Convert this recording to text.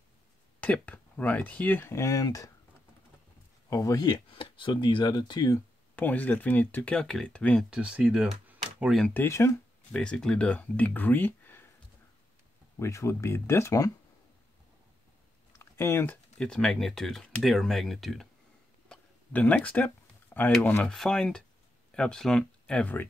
tip right here and over here. So these are the 2 points that we need to calculate. We need to see the orientation, basically the degree, which would be this one, and its magnitude, their magnitude. The next step, I want to find epsilon average.